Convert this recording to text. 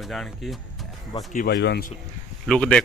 जान की। बाकी भाई वंश लुक देख।